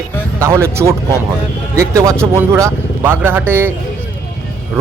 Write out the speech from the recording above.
তাহলে চোট কম হবে। দেখতে পাচ্ছ বন্ধুরা, বাখরাহাটে।